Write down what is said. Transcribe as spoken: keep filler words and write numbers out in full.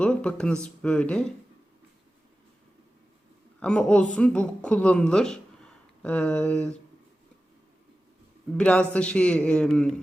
Bakınız böyle. Ama olsun, bu kullanılır. Ee, biraz da şey.